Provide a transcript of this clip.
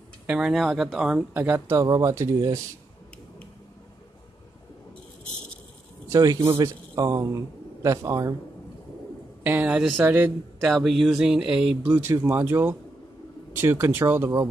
And right now I got the robot to do this, so he can move his left arm. And I decided that I'll be using a Bluetooth module to control the robot.